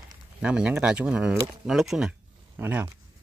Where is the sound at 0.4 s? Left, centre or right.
Centre.